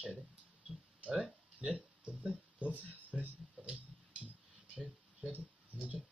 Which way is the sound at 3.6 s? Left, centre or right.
Right.